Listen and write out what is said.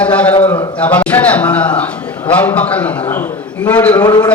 జాగాలో మన వాళ్ళ పక్కన ఉందన్న. ఇంకొకటి రోడ్డు కూడా.